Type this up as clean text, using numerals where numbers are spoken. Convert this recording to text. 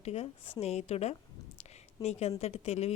స్నేహితుడా, నీకంతటి తెలివి.